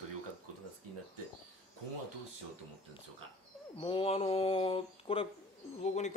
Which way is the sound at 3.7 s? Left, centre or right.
Centre.